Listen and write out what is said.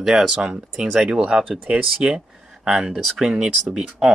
There are some things that you will have to test here, and the screen needs to be on.